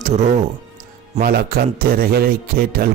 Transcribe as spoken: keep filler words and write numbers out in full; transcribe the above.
துரோ மலக்கந்தே ரெகலை கேட்டல்.